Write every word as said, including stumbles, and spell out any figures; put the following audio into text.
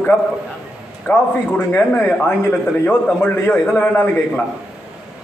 Cup coffee கொடுங்கன்னு ஆங்கிலத்திலேயோ தமிழ்லையோ எதில் வேணாலும் கேட்கலாம்.